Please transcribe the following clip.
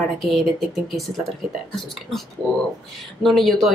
Para que detecten que esa es la tarjeta. El caso es que no pudo, no leyó todavía.